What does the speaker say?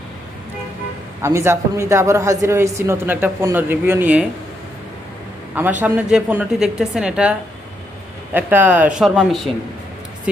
আমি জাফর মৃধা আবারও হাজির হয়েছি নতুন একটা পণ্যের রিভিউ নিয়ে। আমার সামনে যে পণ্যটি দেখতেছেন এটা একটা শর্মা মেশিন।